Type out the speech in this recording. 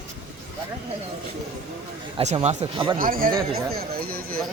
আচ্ছা, মাছের খাবার কোন জায়গা থেকে?